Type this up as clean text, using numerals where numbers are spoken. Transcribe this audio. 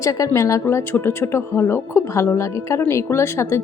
জায়গার মেলাগুলো ছোট ছোট হলেও খুব ভালো লাগে, কারণ এগুলোর সাথে।